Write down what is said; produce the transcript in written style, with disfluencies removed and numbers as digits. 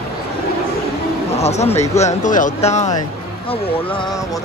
好像每个人都有带，那我呢？我。